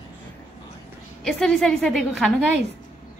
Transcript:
यस्तो रिसा रिसा दिएको खानु गाइस।